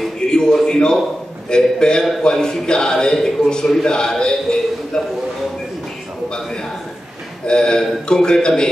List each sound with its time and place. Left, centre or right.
0.3 s a man's voice: centre
7.4 s a man's voice: centre